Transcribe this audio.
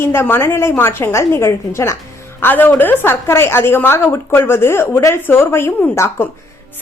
இந்த மனநிலை மாற்றங்கள் நிகழ்கின்றன. அதோடு சர்க்கரை அதிகமாக உட்கொள்வது உடல் சோர்வையும் உண்டாக்கும்.